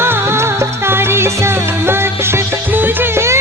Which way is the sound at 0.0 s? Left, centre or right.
Right.